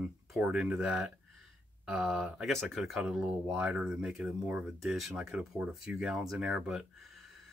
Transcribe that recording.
Poured into that. I guess I could have cut it a little wider to make it more of a dish, and I could have poured a few gallons in there, but